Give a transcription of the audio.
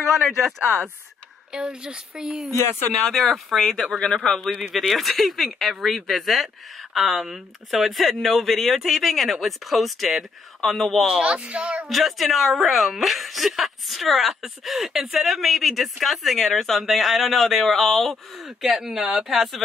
Everyone or just us? It was just for you. Yeah, so now they're afraid that we're gonna probably be videotaping every visit. So it said no videotaping and it was posted on the wall. Just our room. Just in our room. Just for us. Instead of maybe discussing it or something, I don't know, they were all getting passive